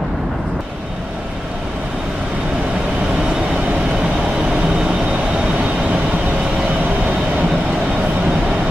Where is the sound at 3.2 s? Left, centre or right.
Centre.